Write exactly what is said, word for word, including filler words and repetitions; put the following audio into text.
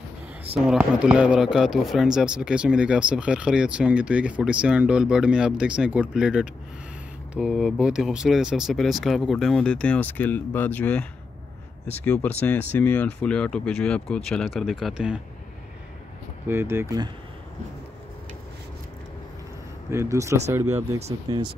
रहमतुल्लाहि वबरकातुहू। फ्रेंड्स, आप सब कैसे? उम्मीद है कि आप सब खैर खैरियत से होंगे। तो A K forty seven dual bird में आप देख सकते हैं गोल्ड प्लेटेड, तो बहुत ही खूबसूरत है। सबसे पहले इसका आपको डेमो देते हैं, उसके बाद जो है इसके ऊपर से semi and full auto पे जो है आपको चला कर दिखाते हैं। तो ये देख लें, तो ये दूसरा साइड भी आप देख सकते हैं।